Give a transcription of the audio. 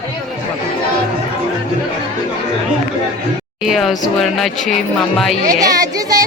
ही सुवर्णाची मामाई आहे.